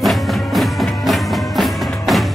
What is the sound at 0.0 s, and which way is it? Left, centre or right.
Music, centre.